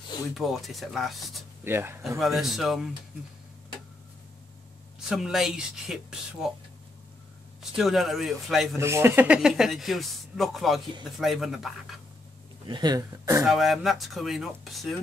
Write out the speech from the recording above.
We bought it at last. Yeah. As well as some Lay's chips, what still don't know really what flavour there was, really, even they just look like it, the flavour in the back. So that's coming up soon.